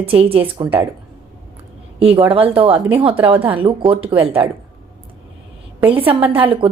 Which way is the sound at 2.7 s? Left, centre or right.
Centre.